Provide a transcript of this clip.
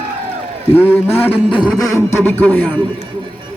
ഈ നാടിന്റെ ഹൃദയം തുടിക്കുകയാണ്.